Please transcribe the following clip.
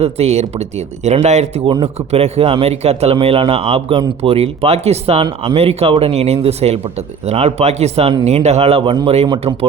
ஏற்படுத்தியது. 2001க்கு பிறகு அமெரிக்கா தலைமையிலான ஆப்கான் போரில் பாகிஸ்தான் அமெரிக்காவுடன் இணைந்து செயல்பட்டது. இதனால் பாகிஸ்தான் நீண்டகால வன்முறை மற்றும்